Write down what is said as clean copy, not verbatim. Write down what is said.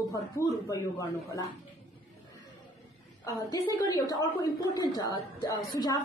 भरपूर उपयोग गर्नुहोला। त्यसै गरी एउटा अर्को इम्पोर्टेन्ट सुझाव।